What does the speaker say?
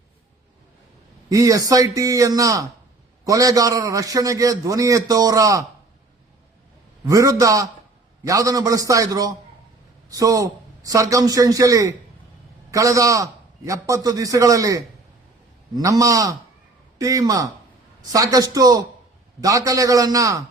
ಈ ಎಸ್ಐಟಿಯನ್ನ ಕೊಲೆಗಾರರ ರಕ್ಷಣೆಗೆ ಧ್ವನಿ ಎತ್ತುವವರ ವಿರುದ್ಧ ಯಾವುದನ್ನು ಬಳಸ್ತಾ ಇದ್ರು? ಸೊ ಸರ್ಕಮ್ಸ್ಟೆನ್ಷಿಯಲಿ ಕಳೆದ 70 ದಿವಸಗಳಲ್ಲಿ ನಮ್ಮ ಟೀಮ್ ಸಾಕಷ್ಟು ದಾಖಲೆಗಳನ್ನ.